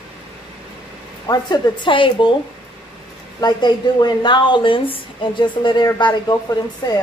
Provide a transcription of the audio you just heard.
Onto the table like they do in New Orleans, and just let everybody go for themselves.